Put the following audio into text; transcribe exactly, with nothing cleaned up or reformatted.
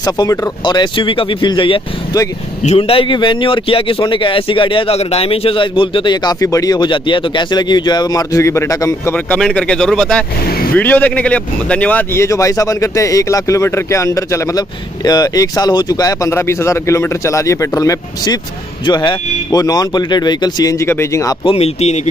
सफोमीटर और एसयूवी का भी फील चाहिए तो एक Hyundai की वेन्यू और किया की सोनेट ऐसी गाड़ी है, तो अगर डायमेंशन वाइज बोलते हो तो ये काफ़ी बड़ी हो जाती है। तो कैसे लगी जो है मारुति सुजुकी बरेटा कमेंट करके जरूर बताएं। वीडियो देखने के लिए धन्यवाद। ये जो भाई साहब करते हैं एक लाख किलोमीटर के अंडर चले, मतलब एक साल हो चुका है, पंद्रह बीस हज़ार किलोमीटर चला दिए पेट्रोल में, सिर्फ जो है वो non polluted vehicle, C N G का बेजिंग आपको मिलती ही नहीं।